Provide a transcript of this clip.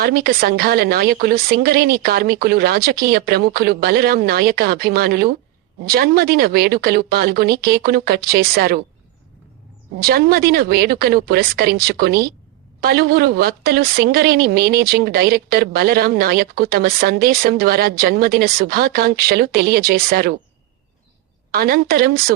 కార్మిక సంఘాల నాయకులు, సింగరేణి కార్మికులు, రాజకీయ ప్రముఖులు, బలరాం నాయక అభిమానులు జన్మదిన వేడుకలు పాల్గొని కేకును కట్ చేశారు. జన్మదిన వేడుకను పురస్కరించుకొని పలువురు వక్తలు సింగరేణి మేనేజింగ్ డైరెక్టర్ బలరాం నాయక్కు తమ సందేశం ద్వారా జన్మదిన శుభాకాంక్షలు తెలియజేశారు. అనంతరం.